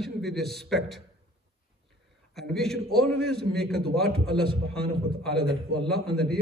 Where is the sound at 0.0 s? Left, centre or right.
Centre.